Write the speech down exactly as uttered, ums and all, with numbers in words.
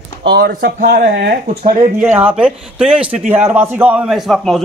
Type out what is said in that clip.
और सब खा रहे हैं, कुछ खड़े भी है यहाँ पे। तो ये स्थिति है अरवासी गांव में मैं इस वक्त मौजूद।